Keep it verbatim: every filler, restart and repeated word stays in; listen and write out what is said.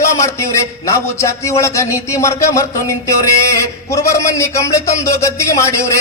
ಮಾಡ್ತೀವ್ರಿ. ನಾವು ಜಾತಿ ಒಳಗ ನೀತಿ ಮಾರ್ಗ ಮರ್ತು ನಿಂತೇವ್ರಿ. ಕುರುಬರ್ ಮನ್ನಿ ಕಂಬಳಿ ತಂದು ಗದ್ದಿಗೆ ಮಾಡೀವ್ರಿ.